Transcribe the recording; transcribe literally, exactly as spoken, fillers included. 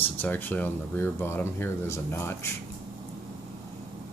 It's actually on the rear bottom here. There's a notch.